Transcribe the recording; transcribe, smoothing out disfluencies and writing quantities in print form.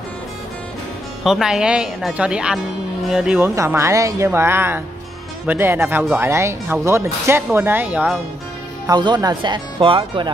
Hôm nay ấy là cho đi ăn đi uống thoải mái đấy, nhưng mà vấn đề là phải học giỏi đấy, học dốt là chết luôn đấy, hiểu không? Học dốt là sẽ có gọi là.